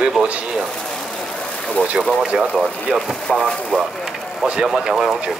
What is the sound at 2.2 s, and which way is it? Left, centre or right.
Speech, right.